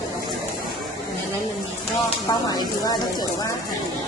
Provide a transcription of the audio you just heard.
นั้นมันมี ก็เป้าหมายคือว่าถ้าเกิดว่าหา